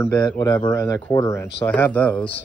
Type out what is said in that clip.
Bit, whatever, and a 1/4 inch. So I have those.